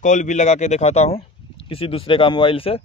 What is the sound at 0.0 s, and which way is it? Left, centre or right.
Speech, left.